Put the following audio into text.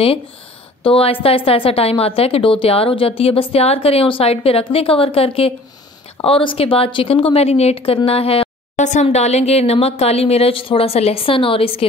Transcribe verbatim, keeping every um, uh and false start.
तो आहिस्ता आहिस्ता ऐसा टाइम आता है कि डो तैयार हो जाती है। बस तैयार करें और साइड पे रख दें कवर करके। और उसके बाद चिकन को मैरिनेट करना है। बस हम डालेंगे नमक, काली मिर्च, थोड़ा सा लहसुन और इसके।